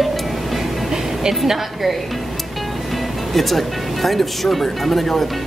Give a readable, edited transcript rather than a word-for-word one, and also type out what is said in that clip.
It's not great. It's a kind of sherbet. I'm going to go with